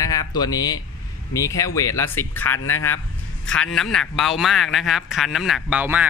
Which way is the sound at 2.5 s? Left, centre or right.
Left.